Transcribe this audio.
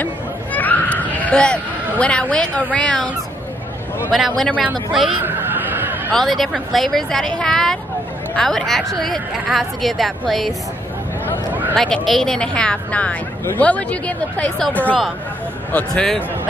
But when I went around the plate, all the different flavors that it had, I would actually have to give that place like an 8.5, 9. What would you give the place overall? A 10.